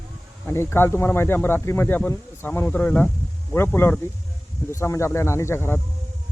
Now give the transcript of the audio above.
आणि काल तुम्हाला माहिती आहे, आपण रात्रीमध्ये आपण सामान उतरवलेला गोळप पुलावरती, दुसरा म्हणजे आपल्या नानीच्या घरात.